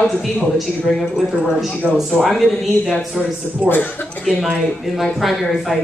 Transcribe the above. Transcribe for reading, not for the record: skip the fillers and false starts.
Of people that she can bring up with her wherever she goes. So I'm going to need that sort of support in my primary fight.